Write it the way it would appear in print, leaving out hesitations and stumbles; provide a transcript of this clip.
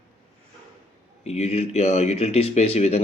Utility space ఈ విధంగా.